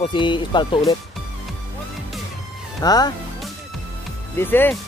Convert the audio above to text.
Tapos i-espalto ulit. Ha? DC?